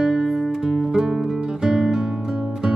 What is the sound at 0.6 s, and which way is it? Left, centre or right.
Music, centre.